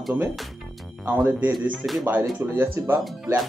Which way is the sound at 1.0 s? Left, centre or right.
Right.